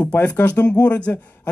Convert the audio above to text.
В каждом городе.